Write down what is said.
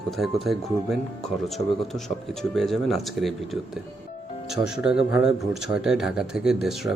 কোথায় কোথায় ঘুরবেন, খরচ হবে কত, সব কিছু পেয়ে যাবেন আজকের এই ভিডিওতে। 600 টাকা ভাড়ায় ভোর 6টায় ঢাকা থেকে দেশরা।